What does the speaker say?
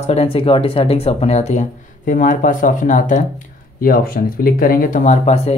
Password and security settings open हो जाती है। फिर हमारे पास ऑप्शन आता है ये ऑप्शन, इस पर क्लिक करेंगे तो हमारे पास है।